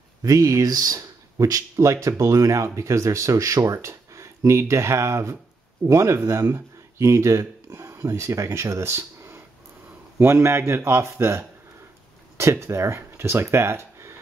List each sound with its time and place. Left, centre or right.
0.2 s speech: right